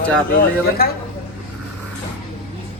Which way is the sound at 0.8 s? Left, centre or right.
Left.